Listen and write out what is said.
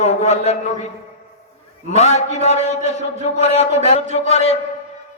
ওগো আল্লাহর নবী, মা কিভাবে এটা সহ্য করে, এত সহ্য করে?